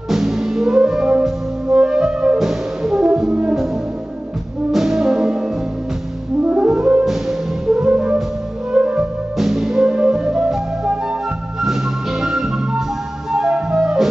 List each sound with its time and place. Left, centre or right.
0.1 s music: centre
4.7 s brass instrument: centre
6.6 s brass instrument: centre
7.1 s music: centre
9.4 s music: centre